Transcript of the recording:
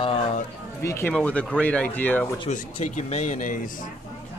V came up with a great idea, which was taking mayonnaise.